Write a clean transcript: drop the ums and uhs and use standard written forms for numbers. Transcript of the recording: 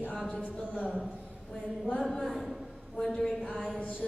Objects below, when what my wondering eyes should.